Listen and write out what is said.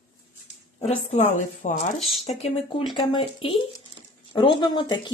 Розклали фарш такими кульками і робимо такі.